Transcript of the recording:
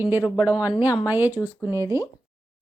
పిండి రుబ్బడం అన్నీ అమ్మాయే చూసుకునేది.